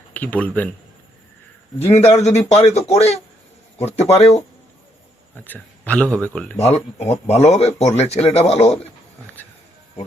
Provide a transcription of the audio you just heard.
কি বলবেন? জমিদার যদি পারে তো করতে পারেও। আচ্ছা, ভালো হবে করলে? ভালো ভালো হবে, পড়লে ছেলেটা ভালো হবে। আচ্ছা।